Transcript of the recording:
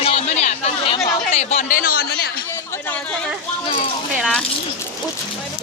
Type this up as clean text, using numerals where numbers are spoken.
นอนปะเนี่ยตั้งแคมป์เหรอเตะบอลได้นอนปะเนี่ย ไปนอนใช่ไหม โอเคนะ